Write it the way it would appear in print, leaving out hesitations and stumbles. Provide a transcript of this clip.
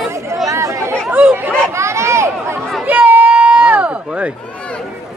Yeah! Oh, good play.